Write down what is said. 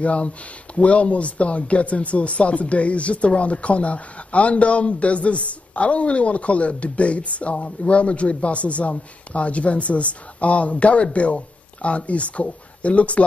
We almost get into Saturday. It's just around the corner. And there's this, I don't really want to call it a debate, Real Madrid versus Juventus, Gareth Bale and Isco. It looks like